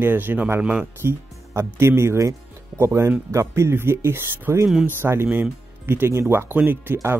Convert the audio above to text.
Enèji nòmalman ki ap demere, ou konprann, gen anpil vye espri moun sa li menm, li te gen dwa konekte.